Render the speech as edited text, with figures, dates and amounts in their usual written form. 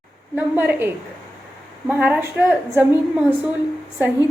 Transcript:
Number 1, Maharashtra जमीन महसूल संहिता.